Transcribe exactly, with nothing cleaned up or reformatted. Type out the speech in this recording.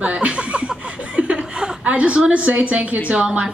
But I just want to say thank you to all my